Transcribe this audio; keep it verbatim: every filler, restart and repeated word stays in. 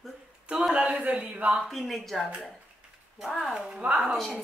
Tonno all'olio d'oliva. Pinne gialle. Wow, Wow. Quante ce ne